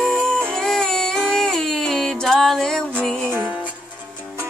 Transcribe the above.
Darling, we.